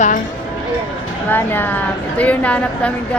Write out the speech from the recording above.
Wala na. Ito yung nanap namin, guys.